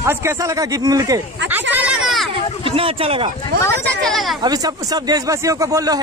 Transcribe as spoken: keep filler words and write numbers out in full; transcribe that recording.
आज कैसा लगा गिफ्ट मिलके? अच्छा लगा। कितना अच्छा लगा? बहुत अच्छा लगा। अभी सब सब देशवासियों को बोल दो।